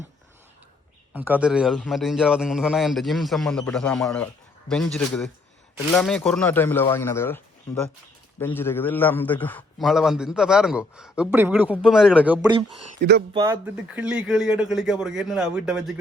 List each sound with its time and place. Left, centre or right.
1.1 s a man's voice: centre
8.5 s a man's voice: centre
13.0 s speech: right
13.3 s a man's voice: centre